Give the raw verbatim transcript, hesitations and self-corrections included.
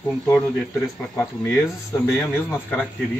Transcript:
Com em torno de três para quatro meses, também as mesmas características.